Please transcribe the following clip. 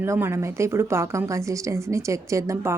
మనమైతే ఇప్పుడు పాకం కన్సిస్టెన్సీని చెక్ చేద్దాం.